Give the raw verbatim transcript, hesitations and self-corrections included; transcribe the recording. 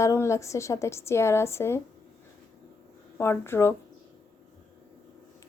দারুণ লাগছে, সাথে চেয়ার আছে, ওয়ার্ডরোব।